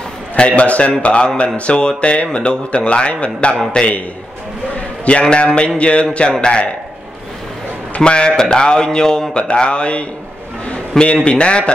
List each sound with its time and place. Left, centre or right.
0.4 s a man's voice: left
3.8 s speech: centre
4.7 s a sound: left
5.3 s a man's voice: left
8.0 s speech: left
10.6 s a sound: left
11.2 s speech: left